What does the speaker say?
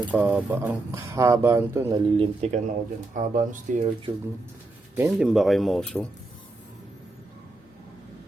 Haba. Ang haba nito, nalilintikan ako dyan. Haba ng steer tube. Ganyan din ba kay Mosso?